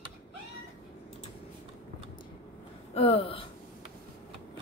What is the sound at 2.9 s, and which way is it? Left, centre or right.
Speech, left.